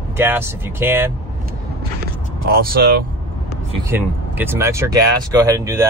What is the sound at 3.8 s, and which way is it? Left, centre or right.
Speech, centre.